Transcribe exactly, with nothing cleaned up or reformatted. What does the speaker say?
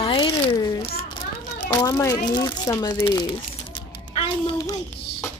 Lighters. Oh, I might need some of these. I'm a witch.